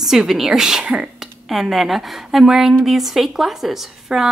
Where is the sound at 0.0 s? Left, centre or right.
Centre.